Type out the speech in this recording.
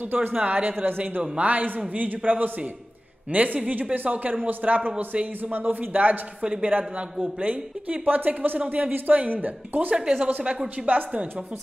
Tutors na área, trazendo mais um vídeo para você. Nesse vídeo, pessoal, quero mostrar para vocês uma novidade que foi liberada na Google Play e que pode ser que você não tenha visto ainda. E com certeza você vai curtir bastante, uma função